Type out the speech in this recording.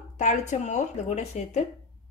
தாளித்த மோர் இது கூட சேர்த்து.